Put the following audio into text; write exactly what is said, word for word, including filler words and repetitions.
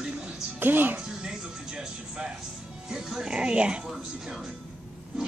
Come here. Where are ya?